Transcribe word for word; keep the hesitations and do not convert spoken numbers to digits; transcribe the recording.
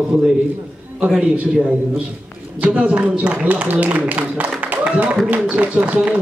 फुलदेवी अगाडि एकचोटि आइदिनुहोस्। जता जानुहुन्छ हल्ला हल्ला नै मचिन्छ, जहाँ पुग्नुहुन्छ चर्चा नै।